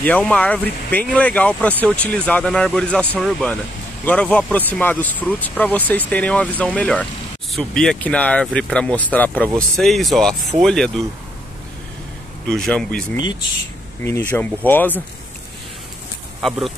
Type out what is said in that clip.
E é uma árvore bem legal para ser utilizada na arborização urbana. Agora eu vou aproximar dos frutos para vocês terem uma visão melhor. Subi aqui na árvore para mostrar para vocês, ó, a folha do Jambo Smith, mini jambo rosa.